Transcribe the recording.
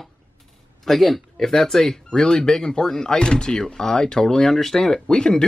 Again, if that's a really big important item to you, I totally understand it. We can do